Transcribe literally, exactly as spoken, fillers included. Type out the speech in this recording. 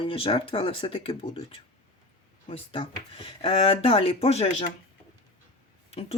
Жертви, але все-таки будуть. Ось так. Е, Далі пожежа. Тут.